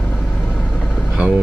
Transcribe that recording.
How